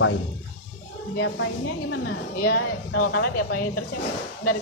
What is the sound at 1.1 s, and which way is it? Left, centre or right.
A woman's voice, left.